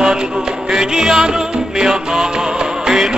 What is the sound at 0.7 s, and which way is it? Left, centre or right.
Music, centre.